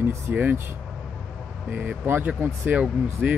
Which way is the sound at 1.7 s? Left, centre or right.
Right.